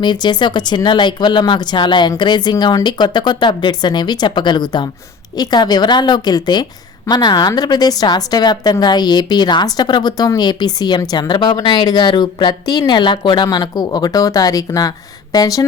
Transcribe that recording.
మీరు చేసే ఒక చిన్న లైక్ వల్ల మాకు చాలా ఎంకరేజింగ్గా ఉండి కొత్త కొత్త అప్డేట్స్ అనేవి చెప్పగలుగుతాం. ఇక వివరాల్లోకి వెళ్తే మన ఆంధ్రప్రదేశ్ రాష్ట్ర వ్యాప్తంగా ఏపీ రాష్ట్ర ప్రభుత్వం, ఏపీ సీఎం చంద్రబాబు నాయుడు గారు ప్రతి నెల కూడా మనకు 1వ తారీఖున పెన్షన్.